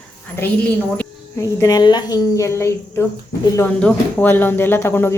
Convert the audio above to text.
ಅಂದರೆ ಇಲ್ಲಿ ನೋಡಿ, ಇದನ್ನೆಲ್ಲ ಹೀಗೆಲ್ಲ ಇಟ್ಟು ಇಲ್ಲೊಂದು ಅಲ್ಲೊಂದೆಲ್ಲ ತಗೊಂಡೋಗಿ.